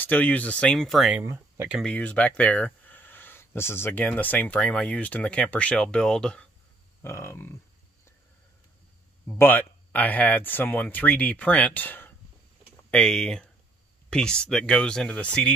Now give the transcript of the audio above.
Still use the same frame that can be used back there. This is, again, the same frame I used in the Campershell build. But I had someone 3D print a piece that goes into the CD